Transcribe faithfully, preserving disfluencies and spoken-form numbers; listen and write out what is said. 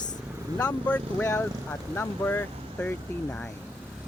Number twelve at number thirty-nine.